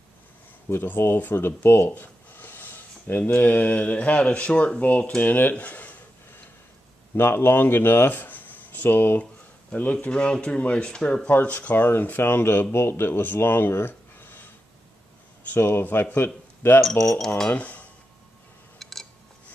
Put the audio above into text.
with a hole for the bolt. And then it had a short bolt in it, not long enough, so I looked around through my spare parts car and found a bolt that was longer. So if I put that bolt on,